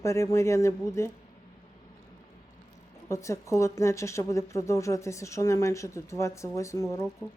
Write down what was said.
Перемир'я не буде. Оце колотнеча ще буде продовжуватися щонайменше до 28-го року.